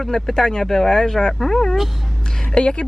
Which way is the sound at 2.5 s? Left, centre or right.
Left.